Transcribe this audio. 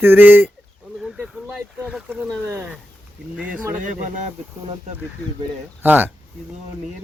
ಬಿತ್ತಿದ್ರಿ? ಒಂದು ಗುಂಟೆ ಕುಲ್ಲ ಇತ್ತು, ಅದಕ್ಕೆ ನಾವು ಇಲ್ಲಿ ಸೋಯಾಬೀನ ಬಿತ್ತುನಂತ ಬಿತ್ತಿದ ಬೆಳೆ. ಇದು ನೀರಿನ.